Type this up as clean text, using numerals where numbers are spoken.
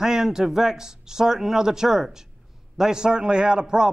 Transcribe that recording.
Hand to vex certain of the church. They certainly had a problem.